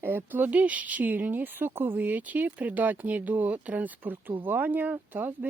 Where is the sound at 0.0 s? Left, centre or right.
Right.